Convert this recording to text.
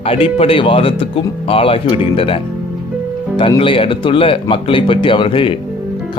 அடிப்படை வாதத்துக்கும் ஆளாகி விடுகின்றன. தங்களை அடுத்துள்ள மக்களை பற்றி அவர்கள்